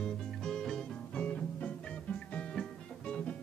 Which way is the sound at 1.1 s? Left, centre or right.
Left.